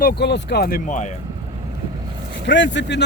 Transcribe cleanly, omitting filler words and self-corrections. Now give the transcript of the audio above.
Колоска немає. В принципі,